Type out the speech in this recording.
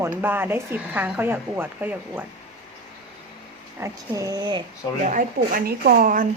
นบาร์ได้10ครั้งเขาอยากอวดเขาอยากอวด โอเค เดี๋ยวไอ้ปลูกอันนี้ก่อน